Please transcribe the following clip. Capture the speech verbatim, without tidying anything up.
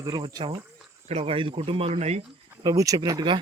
దూరం వచ్చాము. ఇక్కడ ఒక ఐదు కుటుంబాలు ఉన్నాయి. ప్రభు చెప్పినట్టుగా.